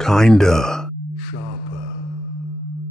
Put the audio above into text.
Kinder. Sharper.